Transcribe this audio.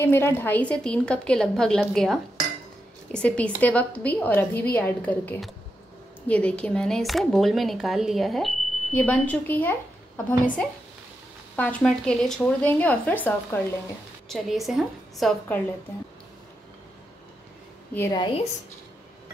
ये मेरा 2.5 से 3 कप के लगभग लग गया, इसे पीसते वक्त भी और अभी भी ऐड करके। ये देखिए मैंने इसे बोल में निकाल लिया है। ये बन चुकी है। अब हम इसे 5 मिनट के लिए छोड़ देंगे और फिर सर्व कर लेंगे। चलिए इसे हम सर्व कर लेते हैं। ये राइस।